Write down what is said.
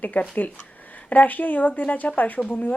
ते करतील. राष्ट्रीय युवक दिनाच्या पार्श्वभूमीवर.